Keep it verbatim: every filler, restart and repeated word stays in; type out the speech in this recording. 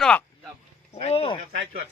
ออก โอ้ สายจวด.